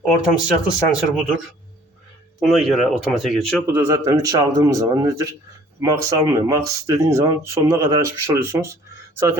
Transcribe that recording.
Ortam sıcaklık sensörü budur. Buna göre otomatik geçiyor. Bu da zaten 3 aldığımız zaman nedir? Max almıyor. Max dediğin zaman sonuna kadar açmış oluyorsunuz. Zaten.